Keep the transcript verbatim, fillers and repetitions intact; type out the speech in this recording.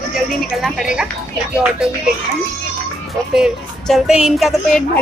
जल्दी निकलना पड़ेगा क्योंकि ऑटो भी लेना है। तो फिर चलते हैं। इनका तो पेट भर।